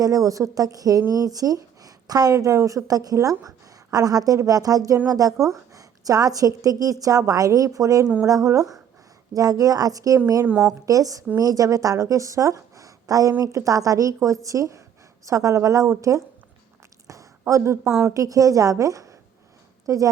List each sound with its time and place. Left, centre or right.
0.0 s speech: right
2.6 s a woman's voice: right
3.9 s a woman's voice: right
17.1 s a sound: right
17.4 s a woman's voice: right
18.1 s a woman's voice: right